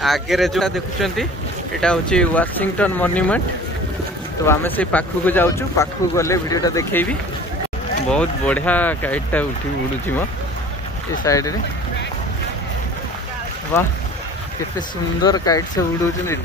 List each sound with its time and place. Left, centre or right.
0.0 s speech: centre
4.5 s speech: centre
11.2 s speech: centre
15.2 s speech: centre